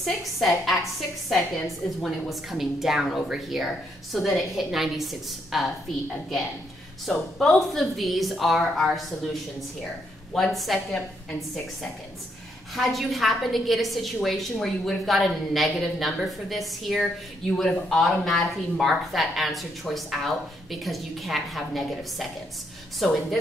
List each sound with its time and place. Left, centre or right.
0.0 s a woman's voice: centre
7.1 s a woman's voice: centre
11.0 s a woman's voice: left
12.7 s a woman's voice: centre